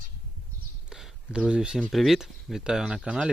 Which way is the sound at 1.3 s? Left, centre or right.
Centre.